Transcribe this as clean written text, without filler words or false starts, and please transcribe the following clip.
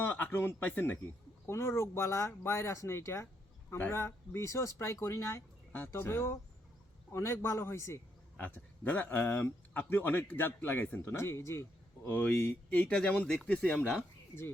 আক্রমণ পাইছেন নাকি? কোনো রোগবালা ভাইরাস নেই, এটা আমরা বিষও স্প্রে করি নাই, তবেও অনেক ভালো হয়েছে। আচ্ছা দাদা, আপনি অনেক জাত লাগাইছেন তো না? জি জি। ওই এইটা যেমন দেখতেছি আমরা, জি।